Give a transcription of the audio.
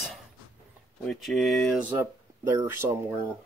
Which is up there somewhere.